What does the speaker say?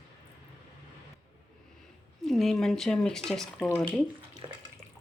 ఇది మంచిగా మిక్స్ చేసుకోవాలి.